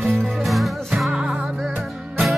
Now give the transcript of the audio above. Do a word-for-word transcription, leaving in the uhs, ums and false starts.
Just hard.